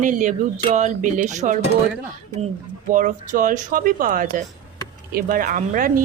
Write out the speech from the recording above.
লেবুর জল, বেলের শরবত, বরফ জল সবই পাওয়া যায়। এবার আমরা।